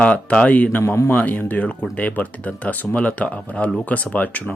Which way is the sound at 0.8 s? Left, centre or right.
Left.